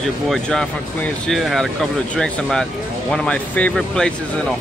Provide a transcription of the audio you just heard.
Your boy John from Queens here. Had a couple of drinks. I'm at one of my favorite places in the